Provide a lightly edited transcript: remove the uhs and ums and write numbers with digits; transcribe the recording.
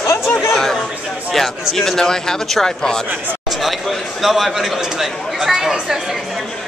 That's okay. Yeah, even though I have a tripod. No, I've only got this today. You're trying to be so serious.